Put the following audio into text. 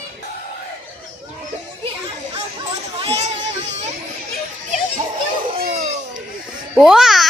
Wow.